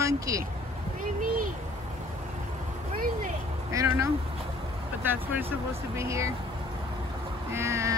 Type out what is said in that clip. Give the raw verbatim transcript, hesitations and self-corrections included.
Monkey. What do you mean? Where is it? I don't know. But that's where it's supposed to be here. And